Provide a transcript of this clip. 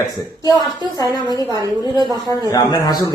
কেউ আসতেও চায় না আমাদের বাড়ি, উনি ওই বাসার আপনার হাসুর।